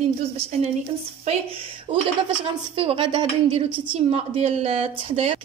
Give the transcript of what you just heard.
ندوز باش انني نصفيه. ودابا فاش غنصفيو غادي نديرو تتمة ديال التحضير.